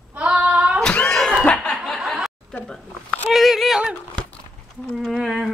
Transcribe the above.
The button.